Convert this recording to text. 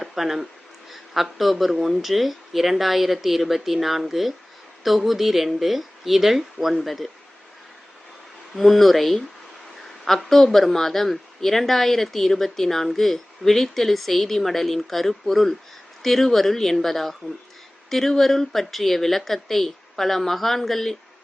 தர்ப்பணம், அக்டோபர் 1, 2024, தொகுதி 2, இதழ் 9. முன்னுரை. அக்டோபர் மாதம் 2024 விழித்தெழு செய்தி மடலின் கருப்பொருள் திருவருள் என்பதாகும். திருவருள் பற்றிய விளக்கத்தை பல மகான்கள்.